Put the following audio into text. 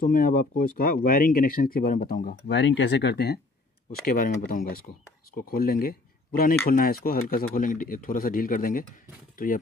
तो मैं अब आपको इसका वायरिंग कनेक्शन के बारे में बताऊंगा, वायरिंग कैसे करते हैं उसके बारे में बताऊंगा। इसको खोल लेंगे, पूरा नहीं खोलना है इसको, हल्का सा खोलेंगे, थोड़ा सा ढील कर देंगे तो ये।